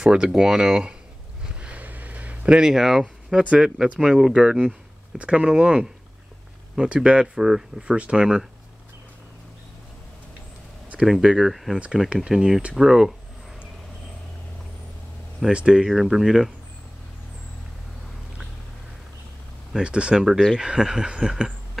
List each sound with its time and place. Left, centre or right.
0.0 s speech: centre
1.4 s a sound: centre
3.4 s speech: centre
6.9 s speech: centre
7.3 s speech: centre
7.8 s speech: centre
11.0 s speech: centre
11.5 s speech: centre
15.5 s speech: centre
19.8 s speech: centre